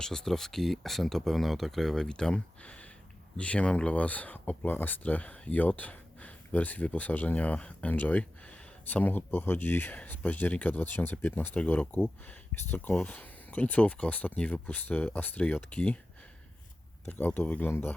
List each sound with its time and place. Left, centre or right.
0.0 s speech: centre
17.1 s speech: left